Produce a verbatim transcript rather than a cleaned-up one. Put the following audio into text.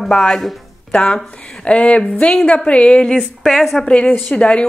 Trabalho, tá? É, venda para eles, peça para eles te darem.